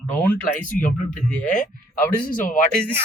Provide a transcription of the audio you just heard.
Don't lies you upload. What is this?